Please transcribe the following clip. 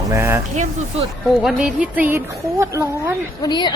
นะฮะ เข้มสุดๆ โอ้วันนี้ที่จีนโคตรร้อน วันนี้